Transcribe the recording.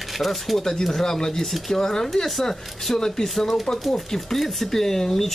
Расход 1 грамм на 10 килограмм веса. Все написано на упаковке. В принципе, ничего.